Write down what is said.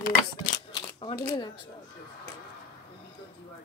On to the next one.